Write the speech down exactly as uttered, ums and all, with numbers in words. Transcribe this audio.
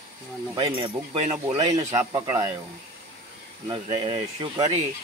ભાઈ મહેબૂબભાઈને બોલાવીને સાપ પકડાયો અને રેસ્ક્યુ કરી.